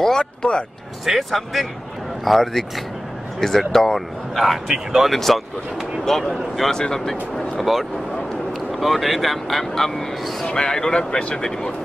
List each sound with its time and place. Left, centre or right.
0.0 s speech: centre
1.0 s speech: centre
4.6 s speech: centre
6.0 s speech: centre